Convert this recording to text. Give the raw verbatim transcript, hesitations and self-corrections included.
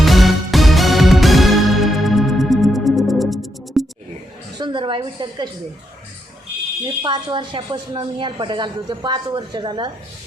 सुंदरबाई विठ्ठल कसबे. मी पाच वर्षापासून मी हेलपाटं घालत होते. पाच वर्ष झालं.